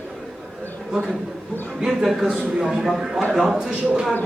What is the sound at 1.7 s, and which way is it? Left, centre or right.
A man's voice, centre.